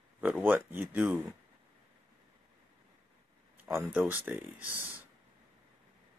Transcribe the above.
But what you do on those days.